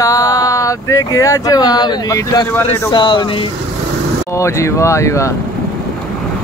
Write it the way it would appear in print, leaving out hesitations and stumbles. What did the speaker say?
दे गया जवाब नहीं डॉक्टर साहब नहीं। ओ जी वाह जी वाह।